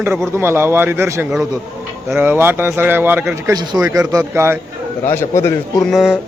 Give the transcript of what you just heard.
पंढरपूर तुम्हाला वारी दर्शन घडवतो. तर वाटाणा सगळ्या वारकऱ्याची कशी सोय करतात काय, तर अशा पद्धतीने पूर्ण.